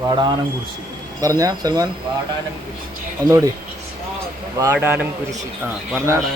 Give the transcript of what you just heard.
വാടാനാംകുറുശ്ശി. പറഞ്ഞ സൽമാൻ ഒന്നുകൂടി. വാടാനാംകുറുശ്ശി. ആ പറഞ്ഞ.